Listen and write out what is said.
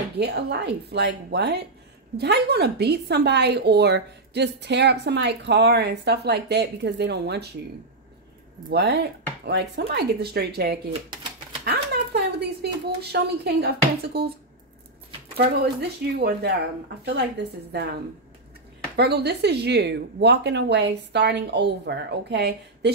Get a life. Like, what? How you gonna beat somebody or just tear up somebody's car and stuff like that because they don't want you? What? Like, somebody get the straitjacket. I'm not playing with these people. Show me King of Pentacles. Virgo, is this you or them? I feel like this is them. Virgo, this is you walking away, starting over, okay? This